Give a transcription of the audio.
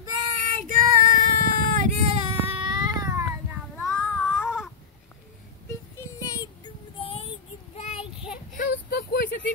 Да успокойся, ты.